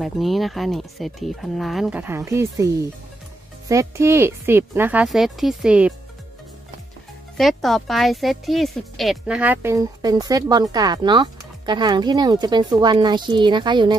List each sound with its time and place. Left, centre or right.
0.0 s speech: centre
7.3 s speech: centre